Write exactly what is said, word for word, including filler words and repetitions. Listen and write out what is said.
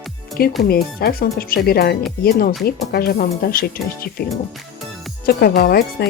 W kilku miejscach są też przebieralnie. Jedną z nich pokażę Wam w dalszej części filmu. Co kawałek znajdziecie